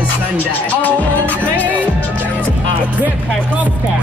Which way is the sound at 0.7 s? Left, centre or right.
Left.